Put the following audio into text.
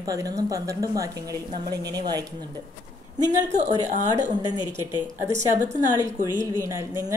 11ഉം 12ഉം വാക്യങ്ങളിൽ നമ്മൾ ഇങ്ങനെ വായിക്കുന്നുണ്ട്. നിങ്ങൾക്ക് ഒരു ആട് ഉണ്ടെന്നിരിക്കട്ടെ, അത് ശബത്ത് നാളിൽ കുഴിയിൽ വീണാൽ നിങ്ങൾ